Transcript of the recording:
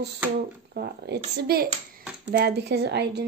Also got, it's a bit bad because I didn't.